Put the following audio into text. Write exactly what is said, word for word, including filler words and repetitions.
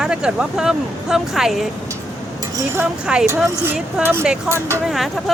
ถ้าเกิดว่าเพิ่มเพิ่มไข่ มีเพิ่มไข่เพิ่มชีสเพิ่มเบคอนใช่ไหมคะถ้าเพิ่ม